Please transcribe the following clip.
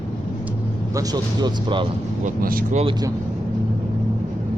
Так що такі от справи. От наші кролики.